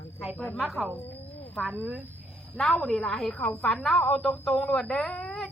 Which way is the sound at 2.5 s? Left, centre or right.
Centre.